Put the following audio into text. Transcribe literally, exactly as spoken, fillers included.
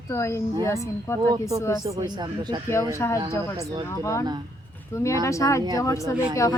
তো এনজিও আছেন, কত কিছু আছে, কিন্তু কেউ সাহায্য করছে না। এখন তুমি এটা সাহায্য করছো দেখে।